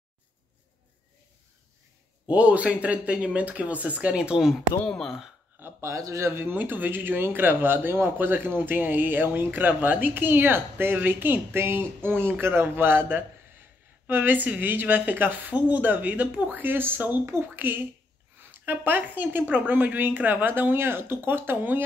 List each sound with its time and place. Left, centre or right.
2.2 s speech: right
4.4 s speech: centre
4.8 s speech: centre
5.6 s speech: right
6.5 s speech: right